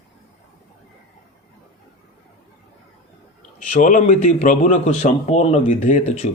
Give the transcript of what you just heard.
షూలమ్మితి ప్రభునకు సంపూర్ణ విధేయత.